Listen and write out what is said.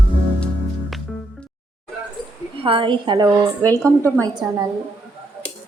Hi, hello, welcome to my channel.